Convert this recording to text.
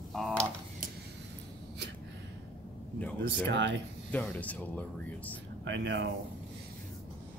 No, this guy. That is hilarious. I know.